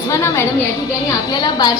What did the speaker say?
Rizwana madam या ठिकाणी आपल्याला.